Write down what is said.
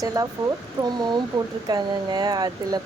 Fourth ப்ரோமோவும் போட்டிருக்காங்கங்க. அதில்.